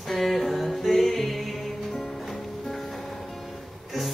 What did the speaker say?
Say a thing. 'Cause